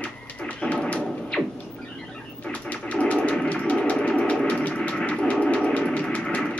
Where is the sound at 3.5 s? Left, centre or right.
Centre.